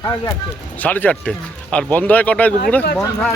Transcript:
4:30। আর বন্ধ হয় কটায় দুপুরে? বন্ধ।